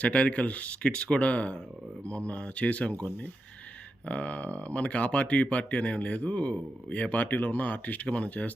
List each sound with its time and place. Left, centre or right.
0.0 s speech: left
4.1 s speech: left